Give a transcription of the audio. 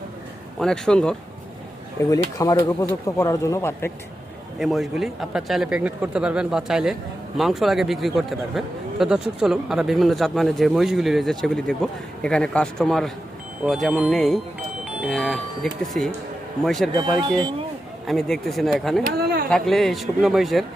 অনেক সুন্দর। এগুলি খামারের উপযুক্ত করার জন্য পারফেক্ট। এই মহিষগুলি আপনার চাইলে প্রেগনেন্ট করতে পারবেন বা চাইলে মাংস লাগে বিক্রি করতে পারবেন। তো দর্শক চলুন আমরা বিভিন্ন জাত মানে যে মহিষগুলি রয়েছে সেগুলি দেখবো। এখানে কাস্টমার ও যেমন নেই, দেখতেছি মহিষের ব্যাপারীকে আমি দেখতেছি না। এখানে থাকলে এই শুকনো মহিষের।